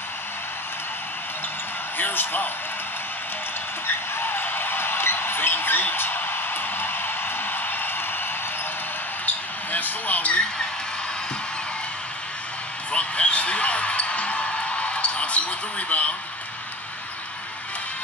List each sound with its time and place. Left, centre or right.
2.0 s a man's voice: left
3.8 s music: left
9.2 s a sound: left
12.9 s basketball bounce: left